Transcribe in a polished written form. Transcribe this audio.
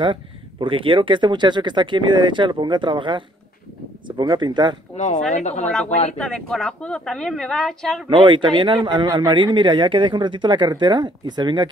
Porque quiero que este muchacho que está aquí a mi derecha lo ponga a trabajar. Se ponga a pintar. No, sale como la abuelita de corajudo, también me va a echar. No, y también al Marín, mira, ya que deje un ratito la carretera y se venga aquí.